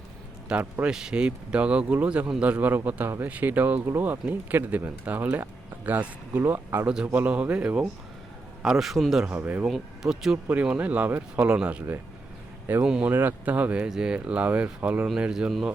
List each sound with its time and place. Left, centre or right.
0.5 s speech: centre; by 6.8 s right
6.8 s speech: centre
8.6 s a man's voice: centre
9.3 s speech: right
9.6 s speech: centre
10.5 s speech: right
12.8 s speech: centre
13.1 s speech: right
15.0 s speech: centre